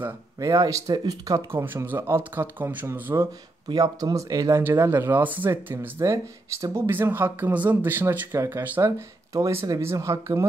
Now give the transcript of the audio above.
Veya işte üst kat komşumuzu, alt kat komşumuzu bu yaptığımız eğlencelerle rahatsız ettiğimizde işte bu bizim hakkımızın dışına çıkıyor arkadaşlar. Dolayısıyla bizim hakkımız